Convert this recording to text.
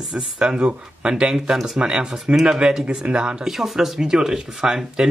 Es ist dann so, man denkt dann, dass man irgendwas Minderwertiges in der Hand hat. Ich hoffe, das Video hat euch gefallen. Der